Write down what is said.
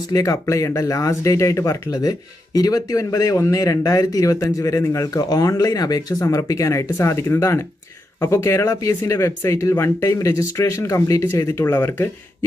പോസ്റ്റിലേക്ക് അപ്ലൈ ചെയ്യേണ്ട last date ആയിട്ട് പറഞ്ഞിട്ടുള്ളത് 29/1/2025 വരെ നിങ്ങൾക്ക് ഓൺലൈൻ അപേക്ഷ സമർപ്പിക്കാനായിട്ട് സാധിക്കുന്നതാണ്. അപ്പോൾ കേരള PSCന്റെ വെബ്സൈറ്റിൽ one time registration complete ചെയ്തിട്ടുള്ളവർക്ക് ഈ